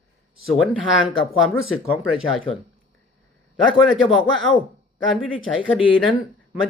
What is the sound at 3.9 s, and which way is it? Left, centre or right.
Speech, centre.